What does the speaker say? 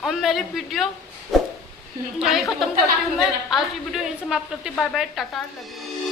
और मेरी वीडियो यहीं ख़त्म करती हूँ मैं। आज की वीडियो यहीं समाप्त करती हूँ। Bye bye, tata, love you.